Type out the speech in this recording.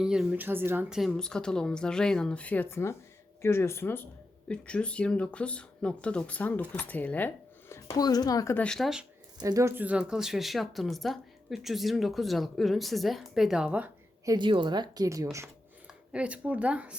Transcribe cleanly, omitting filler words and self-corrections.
23 Haziran Temmuz kataloğumuzda Reina'nın fiyatını görüyorsunuz. 329.99 TL. Bu ürün arkadaşlar 400 liralık alışveriş yaptığınızda 329 liralık ürün size bedava hediye olarak geliyor. Evet, burada.